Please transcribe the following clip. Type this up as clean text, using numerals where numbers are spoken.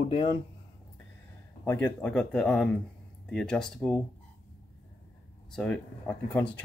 Down. I got the adjustable, so I can concentrate.